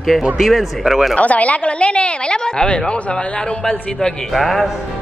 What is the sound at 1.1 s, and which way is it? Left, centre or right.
Speech, left.